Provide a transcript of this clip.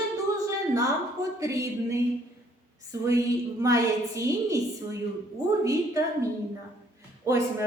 Дуже нам потрібний, має цінність свою у вітамінах. Ось ми.